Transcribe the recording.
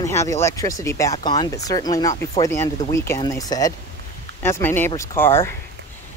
Have the electricity back on, but certainly not before the end of the weekend, they said. That's my neighbor's car.